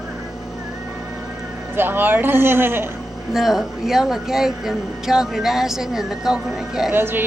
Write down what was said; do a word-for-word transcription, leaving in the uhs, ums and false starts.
Is that hard? The yellow cake and chocolate icing and the coconut cake. Those are